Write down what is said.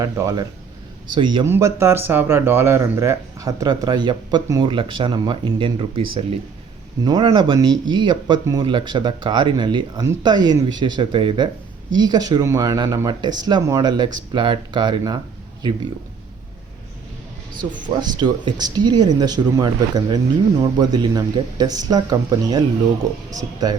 Dollar. So $86,000 ಅಂದರೆ ಹತ್ರ ಹತ್ರ 73 ಲಕ್ಷ ನಮ್ಮ ಇಂಡಿಯನ್ ರುಪೀಸಲ್ಲಿ. ನೋಡೋಣ ಬನ್ನಿ, ಈ 73 ಲಕ್ಷದ ಕಾರಿನಲ್ಲಿ ಅಂಥ ಏನು ವಿಶೇಷತೆ ಇದೆ. ಈಗ ಶುರು ಮಾಡೋಣ ನಮ್ಮ Tesla model X plot ಕಾರಿನ review. So first ಎಕ್ಸ್ಟೀರಿಯರಿಂದ ಶುರು ಮಾಡಬೇಕಂದ್ರೆ, ನೀವು ನೋಡ್ಬೋದು, ಇಲ್ಲಿ ನಮಗೆ ಟೆಸ್ಲಾ ಕಂಪನಿಯ ಲೋಗೋ ಸಿಗ್ತಾ ಇದೆ.